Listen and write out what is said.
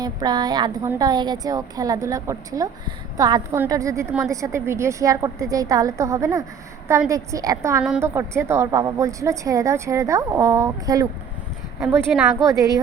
প্রায় আধ ঘন্টা হয়ে গেছে ও খেলাধুলা করছিল। তো আধ ঘন্টার যদি তোমাদের সাথে ভিডিও শেয়ার করতে যাই তাহলে তো হবে না। তো আমি দেখছি এত আনন্দ করছে, তো ওর বাবা বলছিল ছেড়ে দাও ছেড়ে দাও, ও খেলুক। আমি বলছি না গো, দেরি।